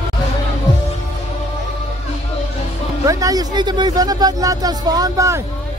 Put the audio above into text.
Right now you just need to move in a bit and let this van by.